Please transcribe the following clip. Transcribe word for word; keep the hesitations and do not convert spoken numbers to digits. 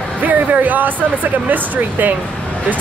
Very, very awesome. It's like a mystery thing. There's